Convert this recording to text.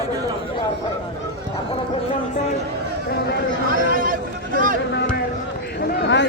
ভাই।